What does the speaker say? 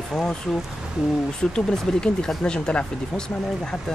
Défense و surtout بالنسبة لك انت خاطر تنجم تلعب في ال défense، معناها حتى.